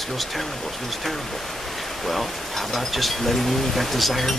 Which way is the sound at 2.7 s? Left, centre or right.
Centre.